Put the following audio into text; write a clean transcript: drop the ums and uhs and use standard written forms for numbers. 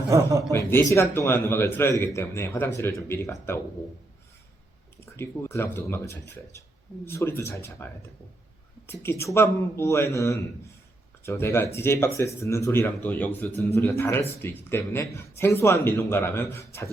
왜냐면 4시간 동안 음악을 틀어야 되기 때문에 화장실을 좀 미리 갔다 오고 그리고 그다음부터 음악을 잘 틀어야죠. 소리도 잘 잡아야 되고 특히 초반부에는 그죠? 내가 DJ 박스에서 듣는 소리랑 또 여기서 듣는 소리가 다를 수도 있기 때문에 생소한 밀롱가라면 자주.